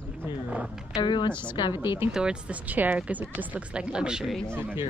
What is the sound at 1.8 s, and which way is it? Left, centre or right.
Speech, right.